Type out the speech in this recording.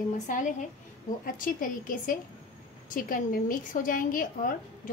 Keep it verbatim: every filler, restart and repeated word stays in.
मसाले हैं वो अच्छी तरीके से चिकन में मिक्स हो जाएंगे और जो।